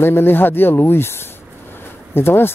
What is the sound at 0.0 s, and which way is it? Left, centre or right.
A woman's voice, left.